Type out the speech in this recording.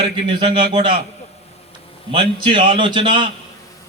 గారికి నిజంగా కూడా మంచి ఆలోచన.